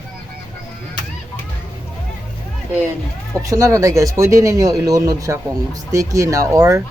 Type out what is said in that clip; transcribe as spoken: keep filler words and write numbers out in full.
Then optional na guys, pwede ninyo ilunod siya kung sticky na or.